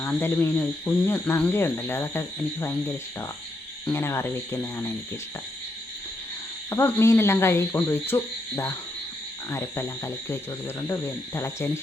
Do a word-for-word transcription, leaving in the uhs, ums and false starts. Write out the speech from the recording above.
മാന്തൽ മീൻ കുഞ്ഞു നങ്കയുണ്ടല്ലോ, അതൊക്കെ എനിക്ക് ഭയങ്കര ഇഷ്ടമാണ്. ഇങ്ങനെ കറി വെക്കുന്നതാണ് എനിക്കിഷ്ടം. അപ്പം മീനെല്ലാം കഴുകി കൊണ്ട് വെച്ചു. ദാ അരപ്പെല്ലാം കലക്കി വെച്ച് കൊടുത്തിട്ടുണ്ട്. തിളച്ചതിന്.